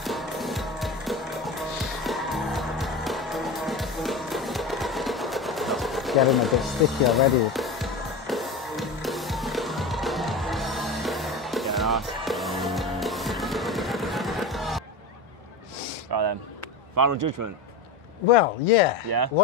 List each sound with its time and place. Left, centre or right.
0.0 s music: centre
16.1 s a sound: right
16.9 s speech: right
18.3 s speech: left
19.0 s speech: right